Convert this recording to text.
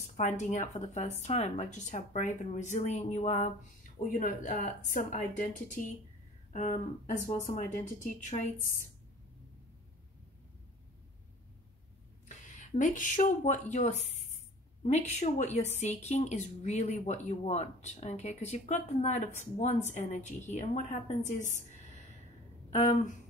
Finding out for the first time, like just how brave and resilient you are, or, you know, some identity, as well, some identity traits. Make sure what you're seeking is really what you want, okay? Because you've got the Knight of Wands energy here, and what happens is,